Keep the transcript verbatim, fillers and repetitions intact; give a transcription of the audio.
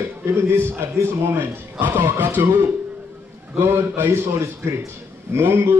Even this at this moment, Hata wakati huu God by His Holy Spirit Mungu.